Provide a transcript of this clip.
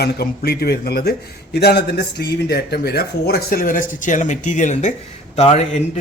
Complete വരുന്നുള്ളത്. ഇതാണ് ഇതിന്റെ സ്ലീവിന്റെ അറ്റം വരിക. 4XL വരെ സ്റ്റിച്ച് ചെയ്യാനുള്ള മെറ്റീരിയൽ ഉണ്ട്. താഴെ എൻഡ്.